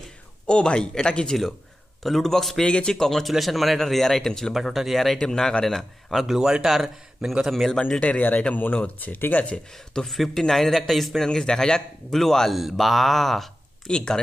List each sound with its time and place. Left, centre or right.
0.5 s a man's voice: centre
2.0 s a man's voice: centre
6.2 s a man's voice: centre
8.0 s a man's voice: left
9.9 s speech: centre
11.2 s a man's voice: centre
13.8 s a man's voice: centre